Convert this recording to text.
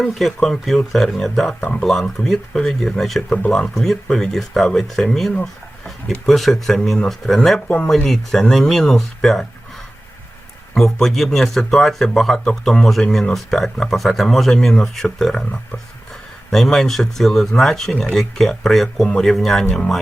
Комп'ютерні, да, там бланк відповіді, значить, у бланк відповіді ставиться мінус і пишеться мінус 3. Не помиліться, не мінус 5. Бо в подібній ситуації багато хто може мінус 5 написати, може мінус 4 написати. Найменше ціле значення, при якому рівняння має